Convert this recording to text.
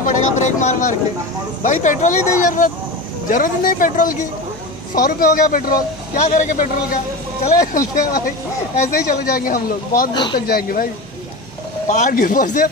पड़ेगा ब्रेक मार मार के भाई। पेट्रोल ही नहीं जरूरत ही नहीं पेट्रोल की। 100 रुपये हो गया पेट्रोल, क्या करेंगे पेट्रोल का। चले चलते हैं भाई, ऐसे ही चले जाएंगे हम लोग, बहुत दूर तक जाएंगे भाई, पहाड़ के ऊपर से।